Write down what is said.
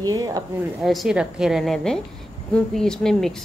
ये अपने ऐसे रखे रहने दें क्योंकि इसमें मिक्स।